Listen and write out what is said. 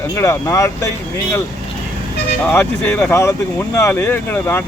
எங்களோட நாட்டை நீங்கள் ஆட்சி செய்கிற காலத்துக்கு முன்னாலே எங்களோட நாட்டை.